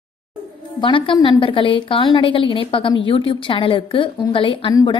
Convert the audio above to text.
வணக்கம் நண்பர்களே, கால்நடைகள் இணைப்பகம் யூடியூப் சேனலிற்கு உங்களை அன்புடன்.